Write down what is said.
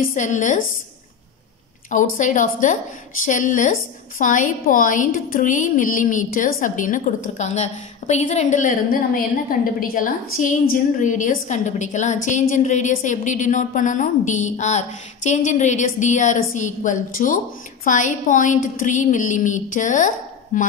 Cell is outside of the shell is 5.3 millimeters அப்படின்னு கொடுத்துருக்காங்க. அப்போ இது ரெண்டுல இருந்து நம்ம என்ன கண்டுபிடிக்கலாம்? Change in radius கண்டுபிடிக்கலாம். Change in radius எப்படி டினோட் பண்ணணும்? dr. Change in radius dr is equal to 5.3 millimeter.